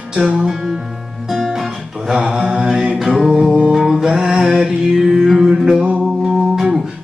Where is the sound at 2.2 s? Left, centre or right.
Centre.